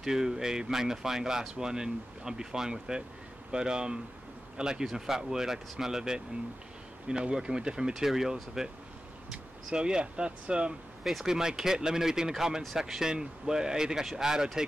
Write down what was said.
Do a magnifying glass one and I'll be fine with it. But I like using fatwood, I like the smell of it, and you know, working with different materials of it. So yeah, that's basically my kit. Let me know what you think in the comment section, what anything I should add or take